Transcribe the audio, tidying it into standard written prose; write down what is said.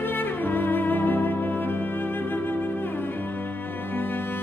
(no speech)